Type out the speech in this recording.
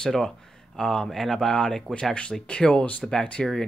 Antibiotic, which actually kills the bacteria.